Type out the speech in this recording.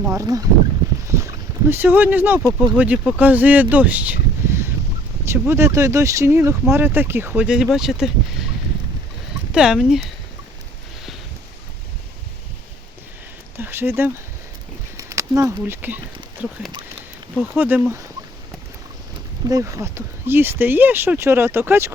Хмарно. Ну, сьогодні знову по погоді показує дощ. Чи буде той дощ чи ні, ну хмари такі ходять, бачите, темні. Так що йдемо на гульки. Трохи походимо, де й в хату. Їсти є, що вчора то качку.